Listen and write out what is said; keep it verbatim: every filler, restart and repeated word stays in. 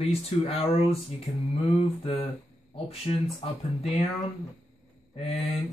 These two arrows, you can move the options up and down, and